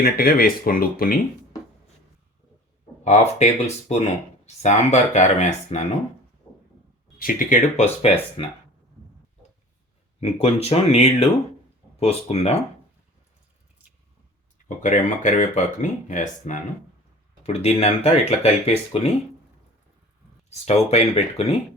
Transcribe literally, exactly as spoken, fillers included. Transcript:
తగినట్టుగా వేసుకోండి ఉప్పుని. Half table spoon sambar కారం వేస్తున్నాను. చిటికెడు పసుపు వేస్తున్నా. ఇంకొంచెం నీళ్లు పోసుకుందాం. ఒక రెమ్మ కరివేపాకుని వేస్తున్నాను. ఇప్పుడు దీన్ని అంతా ఇట్లా కలిపేసుకుని స్టవ్ పైన పెట్టుకుని.